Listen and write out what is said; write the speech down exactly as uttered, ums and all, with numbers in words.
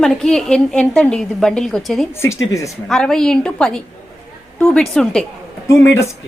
మనకి ఎన్- ఎంత అండి ఇది బండిల్కి వచ్చేది? Sixty pieces madam. అరవై ఇంటూ పది, టూ బిట్స్ ఉంటాయి. Two metres.